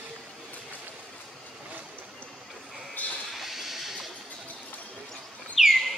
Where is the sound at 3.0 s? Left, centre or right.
Left.